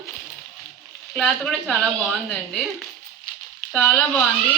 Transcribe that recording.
Cloth కూడా చాలా బాగుందండి, చాలా బాగుంది.